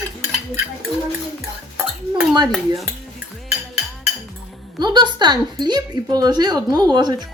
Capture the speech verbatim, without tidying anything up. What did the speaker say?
Ну, Марія. Ну, достань хліб і положи одну ложечку.